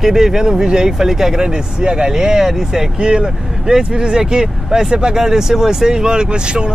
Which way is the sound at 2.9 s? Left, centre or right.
Right.